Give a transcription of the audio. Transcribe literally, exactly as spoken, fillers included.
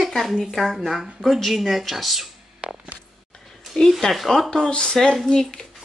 Piekarnika na godzinę czasu. I tak oto sernik.